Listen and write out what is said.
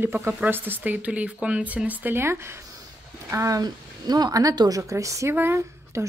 Или пока просто стоит у Лии в комнате на столе. Ну, она тоже красивая. Тоже.